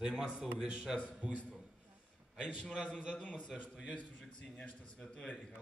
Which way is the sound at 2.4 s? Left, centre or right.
Centre.